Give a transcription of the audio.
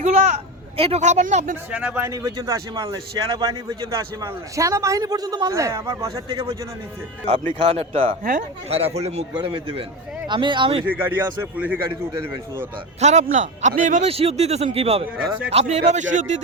এগুলা এটো খাবার না আপনি? সেনাবাহিনী পর্যন্ত আসি মানলে, সেনাবাহিনী পর্যন্ত আসি মানলে। সেনাবাহিনী পর্যন্ত মানলে? হ্যাঁ, আমার বাসার থেকে পর্যন্ত নিচে। আপনি খান একটা। হ্যাঁ, খারাপ হলে মুখ বেড়ে মেরে দেবেন। আমি আমি পুলিশের গাড়ি আছে, পুলিশের গাড়িতে উঠে দেবেন সুজতা। খারাপ না, আপনি এভাবে শিওর দিতেছেন কিভাবে? আপনি এভাবে শিওর দিতে।